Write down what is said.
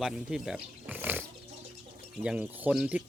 วันที่แบบ อย่างคนที่